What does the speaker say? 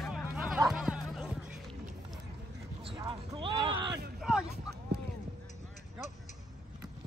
Come on!